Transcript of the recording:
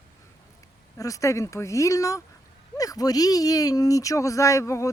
Росте він повільно, не хворіє, нічого зайвого.